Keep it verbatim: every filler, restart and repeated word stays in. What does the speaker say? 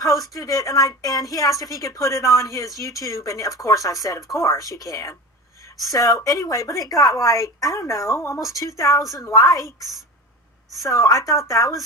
Posted it, and I and he asked if he could put it on his YouTube, and of course I said, of course you can. So anyway, but it got like, I don't know, almost two thousand likes. So I thought that was